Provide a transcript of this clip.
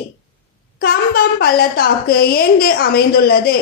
கம்பம் பள்ளத்தாக்கு எங்கு அமைந்துள்ளது?